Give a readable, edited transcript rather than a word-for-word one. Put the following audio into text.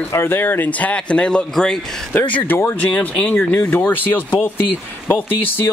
are there and intact, and they look great. There's your door jambs and your new door seals. Both these seals.